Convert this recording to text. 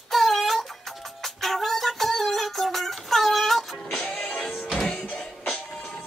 I wake up feeling like you won't play right.